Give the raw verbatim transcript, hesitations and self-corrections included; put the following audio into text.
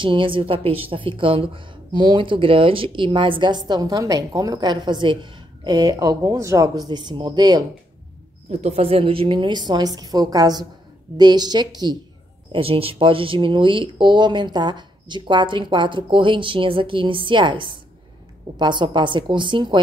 E o tapete tá ficando muito grande e mais gastão também. Como eu quero fazer, é, alguns jogos desse modelo, eu tô fazendo diminuições, que foi o caso deste aqui. A gente pode diminuir ou aumentar de quatro em quatro correntinhas aqui iniciais. O passo a passo é com cinquenta.